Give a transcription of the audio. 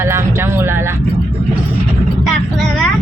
आला आमच्या मुलाला. टाकलं ना.